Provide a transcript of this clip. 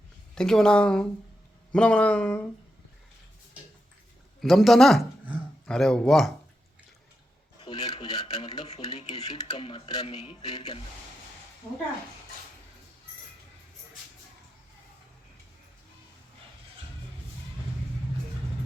Thank you म्हणा म्हणा म्हणा. जमतं ना? अरे वा. फोलेट हो जाता है, मतलब फोलिक एसिड कम मात्रा में ही शरीर के अंदर।